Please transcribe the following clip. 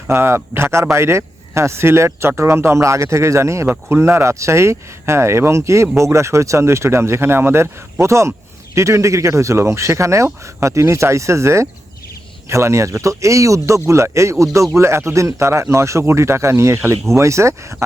ঢাকার বাইরে, হ্যাঁ, সিলেট, চট্টগ্রাম তো আমরা আগে থেকেই জানি, এবার খুলনা, রাজশাহী, হ্যাঁ, এবং কি বগুড়া শহীদ চান্দু স্টেডিয়াম, যেখানে আমাদের প্রথম টি-20 ক্রিকেট হয়েছিল, এবং সেখানেও তিনি চাইছে যে খেলা নিয়ে আসবে। তো এই উদ্যোগগুলো এতদিন তারা 900 কোটি টাকা নিয়ে খালি ঘুমাইছে।